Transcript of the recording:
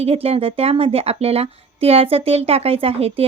घेतल्यानंतर त्यामध्ये आपल्याला तिळाचं तेल टाकायचं आहे.